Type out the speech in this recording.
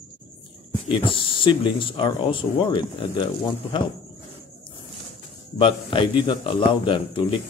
Its siblings are also worried and want to help. But I did not allow them to lick.